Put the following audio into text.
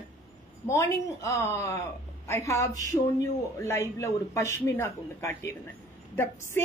Morning I have shown you லைவ்ல ஒரு பஷ்மினா ஒன்று காட்டியிருந்தேன். த.